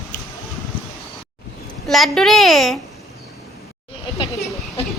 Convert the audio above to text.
লাড্ডু রে।